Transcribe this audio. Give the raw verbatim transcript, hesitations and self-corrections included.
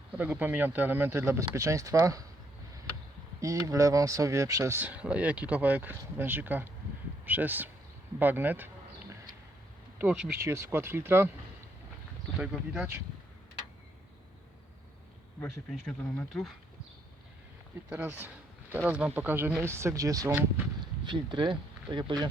Dlatego pomijam te elementy dla bezpieczeństwa i wlewam sobie przez lejek i kawałek wężyka przez bagnet. Tu oczywiście jest wkład filtra. Tutaj go widać. dwadzieścia pięć niutonometrów. I teraz, teraz Wam pokażę miejsce, gdzie są filtry. Tak jak powiedziałem.